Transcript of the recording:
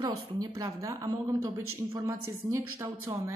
Prostu nieprawda, a mogą to być informacje zniekształcone.